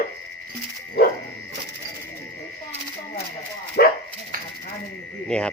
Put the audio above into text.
นี่ครับ